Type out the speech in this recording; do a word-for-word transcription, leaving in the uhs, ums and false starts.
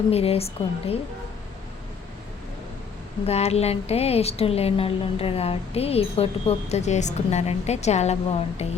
మీరు వేసుకోండి. గారెలు అంటే ఇష్టం లేని వాళ్ళు ఉండరు కాబట్టి ఈ పొట్టుపప్పుతో చేసుకున్నారంటే చాలా బాగుంటాయి.